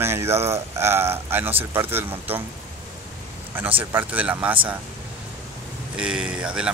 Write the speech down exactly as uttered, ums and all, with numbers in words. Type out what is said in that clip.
Me han ayudado a, a no ser parte del montón, a no ser parte de la masa, eh, de la